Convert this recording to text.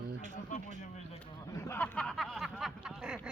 Jeszcze znowu nie wyjdzie, kurwa.